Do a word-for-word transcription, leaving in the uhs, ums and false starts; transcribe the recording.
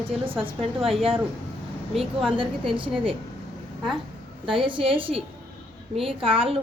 Suspend అయ్యారు, మీకు అందరికీ తెలిసినదే. దయచేసి మీ కాళ్ళు.